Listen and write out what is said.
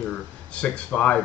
or 6'5".